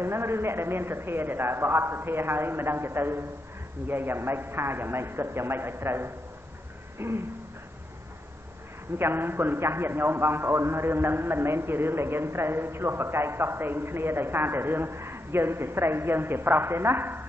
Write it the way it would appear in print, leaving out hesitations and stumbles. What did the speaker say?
ហ្នឹងរឿងអ្នកដែលមានសទ្ធាទេតើបើអត់សទ្ធាហើយមិនដឹងจะទៅនិយាយយ៉ាងម៉េចថាយ៉ាងម៉េចគិតយ៉ាងម៉េចឲ្យត្រូវអញ្ចឹងគុណម្ចាស់ញាតិញោមបងប្អូនរឿងហ្នឹងមិនមែនជារឿងដែលយើងត្រូវឆ្លោះប្រកែកតោះតេងគ្នាដោយសារតែរឿងយើងជាស្រីយើងជាប្រុសទេណា។